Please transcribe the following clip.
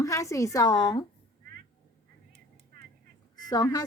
2542 25